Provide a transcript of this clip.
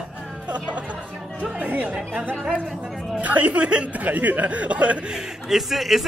ちょっと変よね。だいぶ変とか言うな。エセ。